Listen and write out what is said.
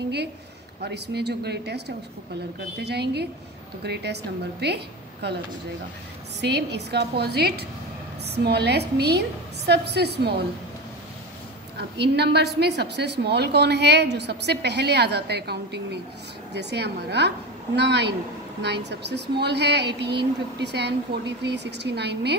और इसमें जो ग्रेटेस्ट है उसको कलर करते जाएंगे तो ग्रेटेस्ट नंबर पे कलर हो जाएगा। सेम इसका opposite, smallest mean सबसे स्मॉल। अब इन नंबर्स में सबसे स्मॉल कौन है? जो सबसे पहले आ जाता है काउंटिंग में, जैसे हमारा 9, 9 सबसे स्मॉल है 18, 57, 43, 69 में।